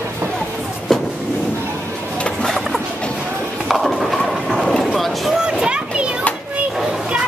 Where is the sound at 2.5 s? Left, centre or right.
Centre.